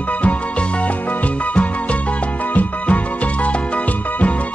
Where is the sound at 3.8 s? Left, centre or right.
Left.